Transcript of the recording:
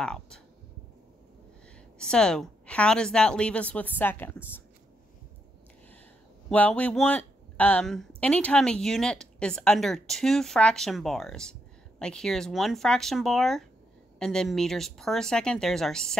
Out. So how does that leave us with seconds? Well, we want, anytime a unit is under two fraction bars, like here's one fraction bar and then meters per second, there's our